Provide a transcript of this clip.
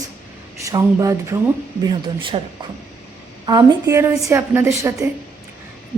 সংবাদ, ভ্রমণ, বিনোদন সারাক্ষণ। আমি দিয়ে রয়েছি আপনাদের সাথে।